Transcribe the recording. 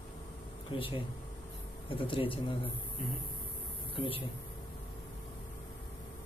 Включай. Это третья нога. Включай.